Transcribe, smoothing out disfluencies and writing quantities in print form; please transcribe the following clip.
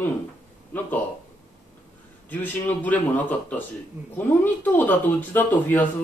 うん、なんか重心のブレもなかったし、この2頭だとうちだとフィアス。